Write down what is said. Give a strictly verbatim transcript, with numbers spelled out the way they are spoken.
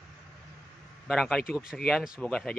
Barangkali cukup sekian, semoga saja.